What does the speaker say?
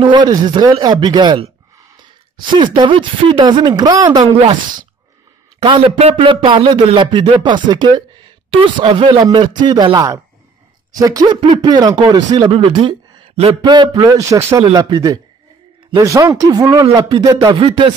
Roi d'Israël et Abigaël. 6. David fut dans une grande angoisse, car le peuple parlait de le lapider parce que tous avaient l'amertume dans l'âme. Ce qui est plus pire encore ici, la Bible dit, le peuple cherchait à le lapider. Les gens qui voulaient lapider David,